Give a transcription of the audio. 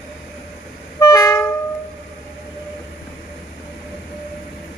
(no speech)